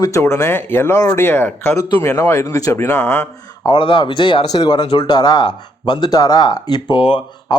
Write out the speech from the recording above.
வச்ச உடனே எல்லாருடைய கருத்தும் என்னவா இருந்துச்சு அப்படின்னா, அவ்வளோதான், விஜய் அரசியலுக்கு வரேன்னு சொல்லிட்டாரா, வந்துட்டாரா, இப்போது.